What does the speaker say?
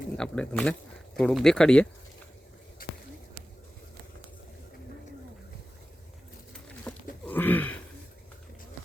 આપણે તમને થોડુંક દેખાડીએ.